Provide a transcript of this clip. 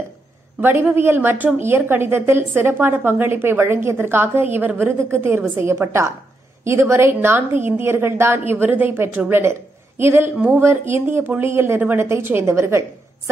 வடிவவியல் மற்றும் இயற்கணிதத்தில் சிறப்பான பங்களிப்பை வழங்கியதற்காக இவர் விருதுக்கு தேர்வு செய்யப்பட்டார். இதுவரை 4 இந்தியர்கள்தான் இவ்விருதை பெற்றுள்ளனர். இதில் மூவர் இந்திய புள்ளியியல் நிறுவனத்தைச் சேர்ந்தவர்கள்.